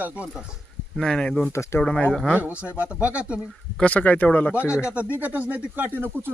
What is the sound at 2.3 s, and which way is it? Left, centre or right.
Speech, right.